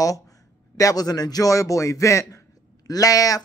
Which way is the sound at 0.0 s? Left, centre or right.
Left.